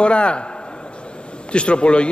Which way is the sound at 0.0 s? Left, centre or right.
Left.